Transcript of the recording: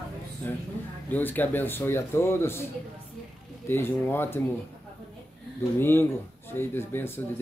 Né? Deus que abençoe a todos. Tenha um ótimo domingo, cheio das bênçãos de Deus.